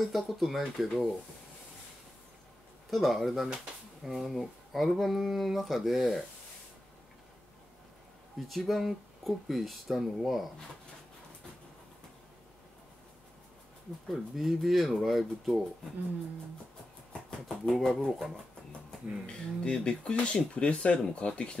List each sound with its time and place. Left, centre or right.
0.0 s speech: centre
2.9 s speech: centre
8.4 s speech: centre
14.0 s speech: centre
17.5 s speech: centre
18.7 s speech: centre
21.0 s speech: centre